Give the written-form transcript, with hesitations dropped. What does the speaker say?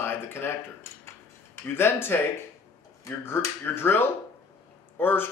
The connector. You then take your drill or